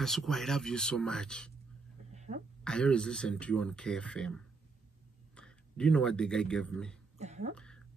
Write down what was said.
Kasuku, I love you so much. I always listen to you on KFM. Do you know what the guy gave me?